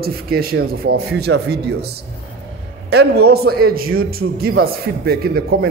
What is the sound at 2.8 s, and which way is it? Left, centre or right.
A man's voice, right.